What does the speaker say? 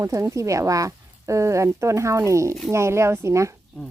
ถึงที่แบบว่า เออ อันต้นเฮานี่ใหญ่แล้วสินะ